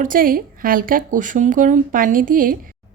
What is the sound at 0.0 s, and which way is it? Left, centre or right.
A woman's voice, right.